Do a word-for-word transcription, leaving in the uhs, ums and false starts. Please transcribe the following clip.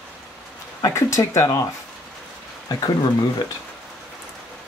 I could take that off. I could remove it.